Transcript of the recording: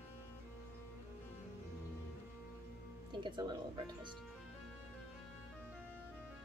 I think it's a little over twist.